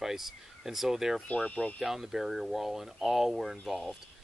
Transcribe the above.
And so therefore it broke down the barrier wall and all were involved.